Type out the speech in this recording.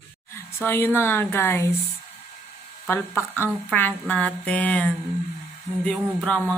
So, ayun na nga guys. Palpak ang prank natin. Hindi umubra ang mga